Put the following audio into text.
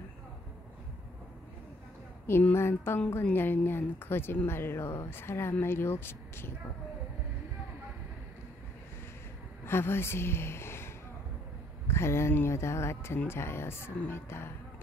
입만 뻥긋 열면 거짓말로 사람을 유혹시키고 아버지 가룟 유다 같은 자였습니다.